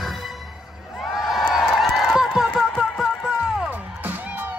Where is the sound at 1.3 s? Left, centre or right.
Centre.